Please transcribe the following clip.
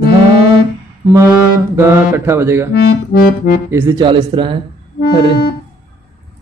دھا ما گا اکٹھا وجے گا۔ اس دی چال اس طرح ہے۔ رے۔